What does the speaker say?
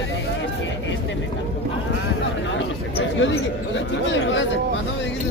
Yo dije, o sea, tú me preguntaste, no me dijiste.